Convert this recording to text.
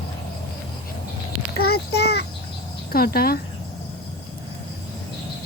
কাটা।